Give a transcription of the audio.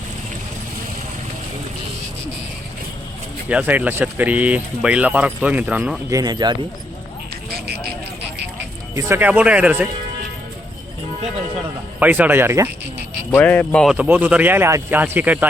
या साईडला शेतकरी बैलला पारखतोय मित्रांनो घेण्याच्या आधी. इसका क्या बोल रहे हैं इधर से? 65,000 क्या? बे भाव तो बहुत उतर गया आज की.